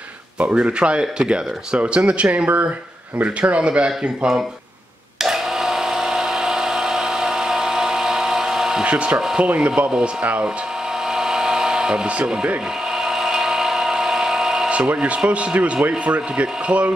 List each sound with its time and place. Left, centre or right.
0.4 s speech: right
1.8 s speech: right
2.4 s speech: right
3.3 s speech: right
5.2 s blender: centre
8.8 s speech: right
11.1 s a sound: centre
13.0 s a sound: centre
14.7 s speech: right